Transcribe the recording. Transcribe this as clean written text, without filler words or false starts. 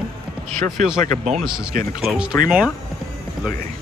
Sure feels like a bonus is getting close. 3 more. Look.